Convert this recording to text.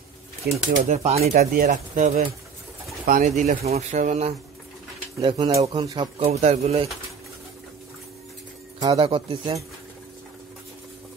কিন্তু ওদের পানিটা দিয়ে রাখতে হবে, পানি দিলে সমস্যা হবে না। দেখুন এখন সব কবুতরগুলো খাওয়া দাওয়া করতেছে।